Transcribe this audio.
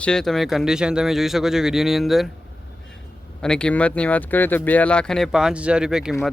છે. તમે કન્ડિશન તમે જોઈ શકો છો વિડીયોની અંદર. અને કિંમતની વાત કરીએ તો 2,05,000 રૂપિયા કિંમત.